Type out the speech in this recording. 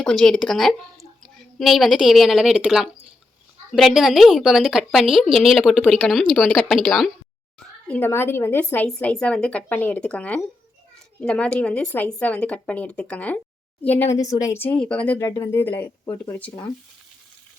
கொஞ்சம் எடுத்துக்கோங்க. நெய் வந்து தேவையான அளவு எடுத்துக்கலாம். ப்ரெட்டு வந்து இப்போ வந்து கட் பண்ணி எண்ணெயில் போட்டு பொரிக்கணும். இப்போ வந்து கட் பண்ணிக்கலாம். இந்த மாதிரி வந்து ஸ்லைஸ் ஸ்லைஸாக வந்து கட் பண்ணி எடுத்துக்கோங்க. இந்த மாதிரி வந்து ஸ்லைஸாக வந்து கட் பண்ணி எடுத்துக்கோங்க. எண்ணெய் வந்து சூடாயிடுச்சு. இப்போ வந்து ப்ரெட் வந்து இதில் போட்டு பொரிச்சுக்கலாம்.